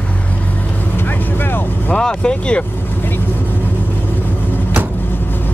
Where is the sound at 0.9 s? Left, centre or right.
Left.